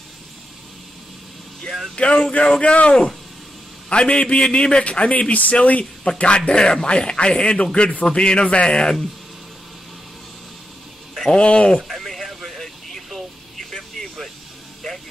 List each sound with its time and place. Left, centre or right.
2.0 s a man's voice: left
11.3 s a man's voice: left
12.0 s a sound: centre
12.4 s vehicle: centre